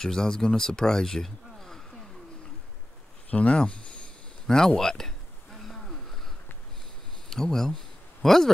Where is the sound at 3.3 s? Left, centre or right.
Left.